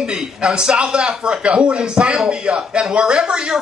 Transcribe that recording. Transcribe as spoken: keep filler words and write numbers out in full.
And South Africa Huu ni and mpango- Zambia and wherever you're.